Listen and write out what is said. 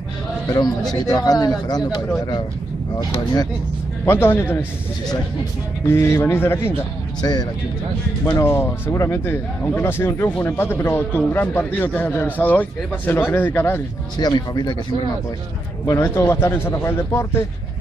Espero seguir trabajando y mejorando para llegar a otro nivel. ¿Cuántos años tenés? 16. ¿Y venís de la quinta? Sí, de la quinta. Bueno, seguramente, aunque no ha sido un triunfo, un empate, pero tu gran partido que has realizado hoy, ¿se lo querés dedicar a alguien? Sí, a mi familia que siempre me apoya. Bueno, esto va a estar en San Rafael Deporte.